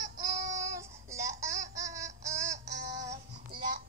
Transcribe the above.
Love, love.